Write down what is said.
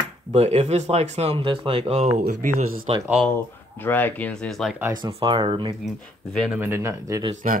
But if it's like something that's like, oh, if Beastars is like all dragons, it's like ice and fire, or maybe venom, and they're just not.